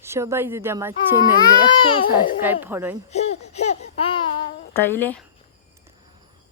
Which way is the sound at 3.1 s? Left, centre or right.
Left.